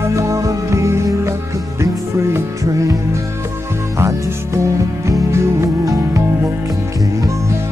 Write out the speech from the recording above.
Wanna be like a big freight train. I just wanna be your walking cane.